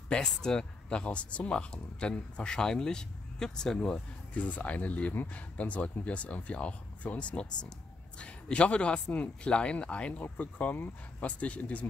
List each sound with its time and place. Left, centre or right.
0.4 s speech: centre
4.3 s speech: left